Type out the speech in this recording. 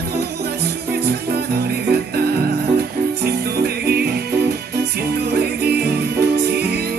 누가 춤을 춘다 노래한다. 진또배기 진또배기.